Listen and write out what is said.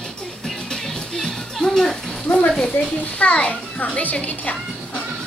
妈妈，妈妈摕这去。好，好，你先去跳。